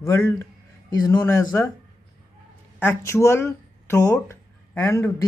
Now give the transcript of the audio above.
Weld is known as a actual throat, and